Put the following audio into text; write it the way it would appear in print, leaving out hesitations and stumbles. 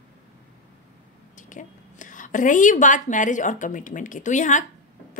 ठीक है, रही बात मैरिज और कमिटमेंट की, तो यहाँ।